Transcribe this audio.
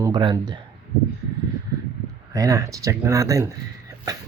Brand. Ayan na, check na natin.